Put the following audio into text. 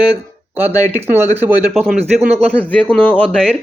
অধ্যায় টিক্সিং লজিক্স বইদের প্রথম যে কোনো ক্লাসের যে কোনো অধ্যায়ের।